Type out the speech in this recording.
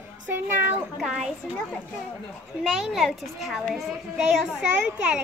So now, guys, look at the main lotus towers. They are so delicate.